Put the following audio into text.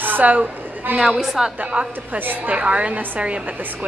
So now we saw the octopus, they are in this area, but the squid